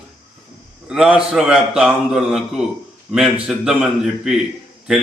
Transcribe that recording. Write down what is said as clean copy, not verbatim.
రాష్ట్ర వ్యాప్త ఆందోళనకు మేము సిద్ధమని చెప్పి.